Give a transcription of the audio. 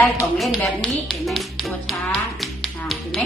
ได้ของเล่นแบบนี้เห็นไหมตัวช้างเห็นไหม